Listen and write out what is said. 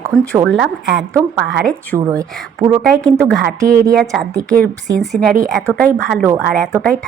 এখন চললাম একদম পাহাড়ের চূড়োয়। পুরোটাই কিন্তু ঘাটি এরিয়া, চারদিকের সিনারি এতটাই ভালো আর এতটাই।